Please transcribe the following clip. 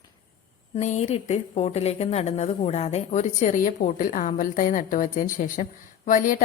നേരിട്ട് പോട്ടിലേക്ക് നടുന്നത് കൂടാതെ ഒരു ചെറിയ പോട്ടിൽ ആമ്പൽ തൈ നട്ടുവച്ചതിന് ശേഷം വലിയ